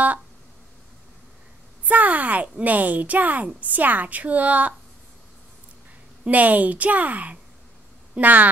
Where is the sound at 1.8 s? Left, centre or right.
Right.